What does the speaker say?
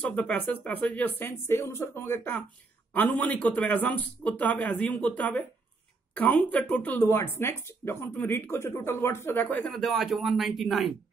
Of the passage, প্যাসেজের sense, সেই অনুসারে তোমাকে একটা আনুমানিক করতে হবে, অ্যাজামস করতে হবে, অ্যাজিউম করতে হবে। Count the total words. Next, যখন তুমি রিড করছো, টোটাল ওয়ার্ডসটা দেখো, এখানে দেওয়া আছে 199।